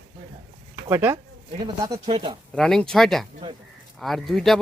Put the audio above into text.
কয়টা? এখানে দাঁতের 6টা। রানিং 6টা। আর দুইটা।